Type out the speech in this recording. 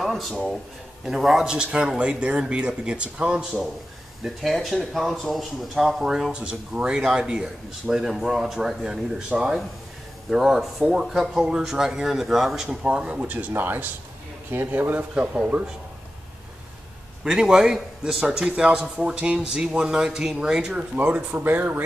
Console, and the rod's just kind of laid there and beat up against the console. Detaching the consoles from the top rails is a great idea. You just lay them rods right down either side. There are 4 cup holders right here in the driver's compartment, which is nice. Can't have enough cup holders. But anyway, this is our 2014 Z119 Ranger, loaded for bear, ready.